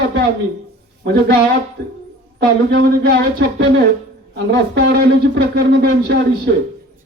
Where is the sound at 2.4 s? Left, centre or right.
Right.